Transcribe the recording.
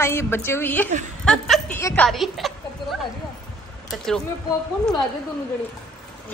ये बचे हुई है, ये खा रही है कचरो खा रही है। कचरो। मैं पॉपकॉर्न उड़ा दे दोनों जनी।